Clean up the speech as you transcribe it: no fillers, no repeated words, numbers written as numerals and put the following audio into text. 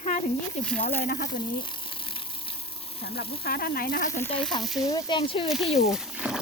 5-20 หัวเลยนะคะ ตัวนี้ สำหรับลูกค้าท่านไหนนะคะ สนใจสั่งซื้อแจ้งชื่อที่อยู่